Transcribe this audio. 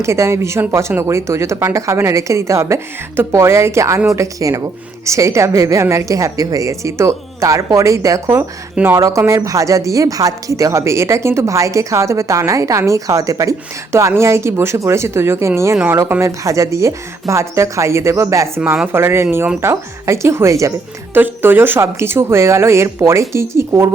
খেতে আমি ভীষণ পছন্দ করি। তোজো তো পানটা খাবে না, রেখে দিতে হবে, তো পরে আর কি আমি ওটা খেয়ে নেবো, সেইটা ভেবে আমি আর কি হ্যাপি হয়ে গেছি। তো তারপরেই দেখো 9 রকমের ভাজা দিয়ে ভাত খেতে হবে। এটা কিন্তু ভাইকে খাওয়াতে হবে তা না, এটা আমিই খাওয়াতে পারি। তো আমি আর কি বসে পড়েছি তোজোকে নিয়ে 9 রকমের ভাজা দিয়ে ভাতটা খাইয়ে দেবো, ব্যাস মামা ফলের নিয়মটাও আর কি হয়ে যাবে। তো তোজো সব কিছু হয়ে গেল। এরপরে কি কি করব।